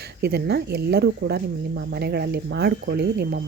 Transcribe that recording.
ಇದನ್ನು ಎಲ್ಲರೂ ಕೂಡ ನಿಮ್ಮ ನಿಮ್ಮ ಮನೆಗಳಲ್ಲಿ ಮಾಡ್ಕೊಳ್ಳಿ. ನಿಮ್ಮ.